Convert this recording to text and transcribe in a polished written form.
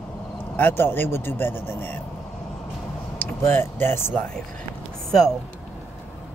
I thought they would do better than that. But that's life. So,